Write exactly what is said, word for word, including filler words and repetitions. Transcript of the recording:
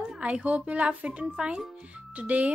I hope you are fit and fine. Today